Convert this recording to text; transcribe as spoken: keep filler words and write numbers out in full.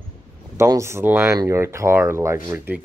Don't slam your car like ridiculous.